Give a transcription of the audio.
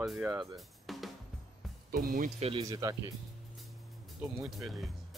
Rapaziada, tô muito feliz de estar aqui. Tô muito feliz.